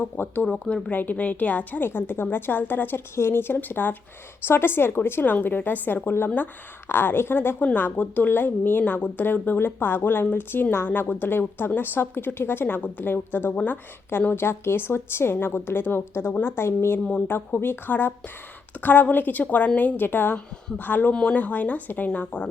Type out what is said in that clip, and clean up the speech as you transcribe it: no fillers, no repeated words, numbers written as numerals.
কত রকমের variety variety আচার। এখান থেকে আমরা চালতার আচার খেয়ে নিয়েছিলাম, সেটা আর শর্টে শেয়ার করেছি, লং ভিডিওটা শেয়ার করলাম না। আর এখানে দেখো নাগরদোল্লায় মেয়ে নাগরদোলায় উঠবে বলে পাগল। আমি বলছি না, নাগরদোলায় উঠতে হবে না, সব কিছু ঠিক আছে, নাগরদোলায় উঠতে দেবো না, কেন যা কেস হচ্ছে নাগরদোলায় তোমার উঠতে দেবো না। তাই মেয়ের মনটা খুবই খারাপ। খারাপ হলে কিছু করার নেই, যেটা ভালো মনে হয় না সেটাই না করানো।